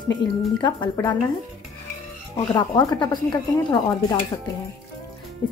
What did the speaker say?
इसमें इमली का पल्प डालना है और अगर आप और खट्टा पसंद करते हैं थोड़ा और भी डाल सकते हैं।